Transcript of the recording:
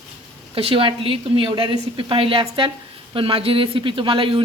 कशी वाटली? तुम्ही एवढ्या रेसिपी पाहिल्या असत्याल, पण माझी रेसिपी तुम्हाला.